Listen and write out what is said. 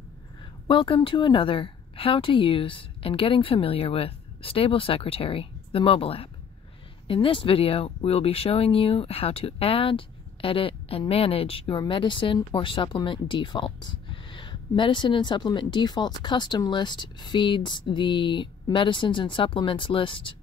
Welcome to another How to Use and Getting Familiar with Stable Secretary, the mobile app. In this video, we will be showing you how to add, edit, and manage your medicine or supplement defaults. Medicine and Supplement Defaults custom list feeds the medicines and supplements list.